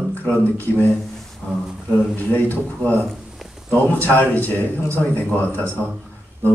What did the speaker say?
그런 느낌의 그런 릴레이 토크가 너무 잘 이제 형성이 된 것 같아서.